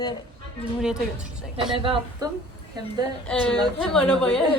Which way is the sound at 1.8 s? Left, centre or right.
Centre.